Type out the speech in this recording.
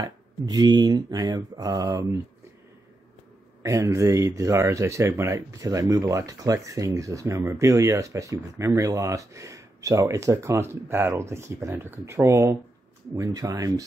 Gene I have, and the desire, as I said, because I move a lot to collect things as memorabilia, especially with memory loss. So it's a constant battle to keep it under control. Windchimes.